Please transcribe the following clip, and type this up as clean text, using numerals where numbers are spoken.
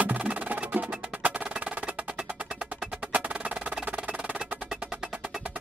(no speech)